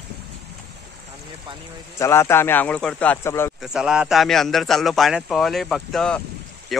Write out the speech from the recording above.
चला, आता आम्ही आंघोळ करतो. आजचा ब्लॉग. तर चला, आता आम्ही अंदर चाललो पाण्यात पोहाले फक्त.